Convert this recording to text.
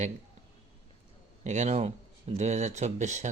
এখানেও 2024 সাল।